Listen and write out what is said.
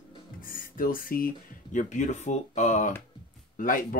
Still see your beautiful light bar.